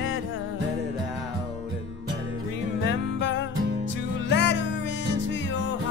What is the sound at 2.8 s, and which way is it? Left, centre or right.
Music, left.